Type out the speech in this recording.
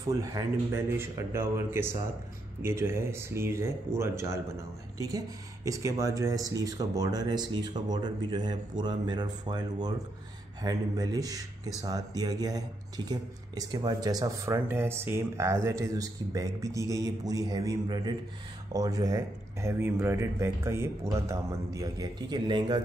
Full hand embellish अड्डा work के साथ ये जो है स्लीव्स है, पूरा जाल बना हुआ है, ठीक है। इसके बाद जो है स्लीव्स का बॉर्डर है, स्लीव्स का बॉर्डर भी जो है पूरा mirror foil work hand embellish के साथ दिया गया है, ठीक है। इसके बाद जैसा फ्रंट है same as it is उसकी बैक भी दी गई है, पूरी हैवी एम्ब्रॉयडर्ड, और जो है heavy embroidered back का ये पूरा दामन दिया गया है, ठीक है। लहंगा।